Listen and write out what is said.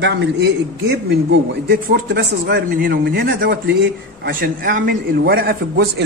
بعمل إيه الجيب من جوه، اديت فورت بس صغير من هنا ومن هنا دوت لايه عشان اعمل الورقة في الجزء.